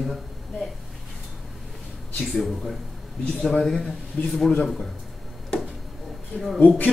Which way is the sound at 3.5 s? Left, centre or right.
Centre.